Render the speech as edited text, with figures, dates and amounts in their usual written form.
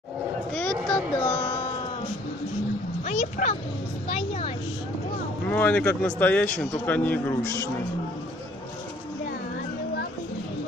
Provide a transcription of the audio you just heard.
Это да. Они правда настоящие. Ну, они как настоящие, только они игрушечные. Да, они лапы.